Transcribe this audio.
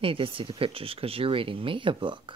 Need to see the pictures because you're reading me a book.